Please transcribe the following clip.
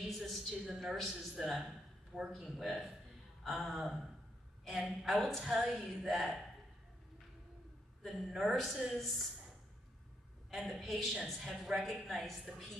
Jesus to the nurses that I'm working with. And I will tell you that the nurses and the patients have recognized the peace.